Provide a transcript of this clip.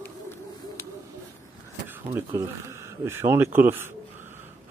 If only could have.